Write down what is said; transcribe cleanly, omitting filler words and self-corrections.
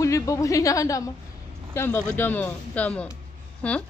Bubuli bubuli na dama. Tamo baba, tamo, tamo. Ha?